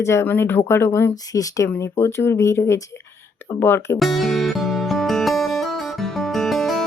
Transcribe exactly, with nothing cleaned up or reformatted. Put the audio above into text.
যা মানে ঢোকারও কোনো সিস্টেম নেই, প্রচুর ভিড় হয়েছে। তো বরকে।